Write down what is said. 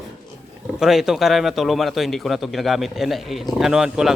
Pero itong karayom na to, luma na to, hindi ko na to ginagamit. And anuhan ko lang.